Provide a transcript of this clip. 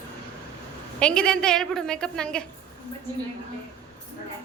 ಹೆಂಗಿದೆ ಅಂತ ಹೇಳ್ಬಿಡು ಮೇಕಪ್ ನನಗೆ.